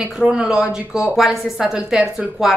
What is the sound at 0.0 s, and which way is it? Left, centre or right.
A woman's voice, centre.